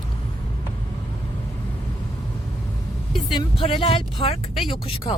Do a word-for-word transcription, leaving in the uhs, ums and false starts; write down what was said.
Bizim paralel park ve yokuş kalk.